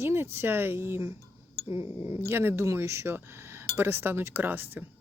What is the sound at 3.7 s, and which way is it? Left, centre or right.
Speech, right.